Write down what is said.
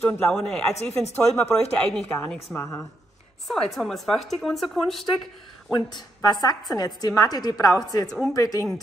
Und Laune. Also ich finde es toll, man bräuchte eigentlich gar nichts machen. So, jetzt haben wir es fertig, unser Kunststück. Und was sagt's denn jetzt? Die Matte, die braucht sie jetzt unbedingt.